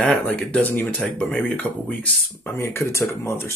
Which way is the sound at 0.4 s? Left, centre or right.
Left.